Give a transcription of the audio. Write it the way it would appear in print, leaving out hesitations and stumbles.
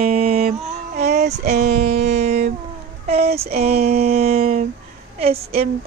SM, SM, SM.